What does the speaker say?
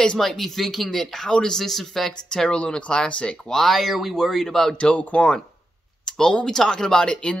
Guys might be thinking that how does this affect Terra Luna Classic? Why are we worried about Do Kwon? Well, we'll be talking about it in